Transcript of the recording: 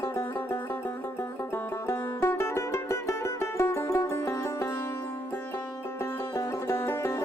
(no speech)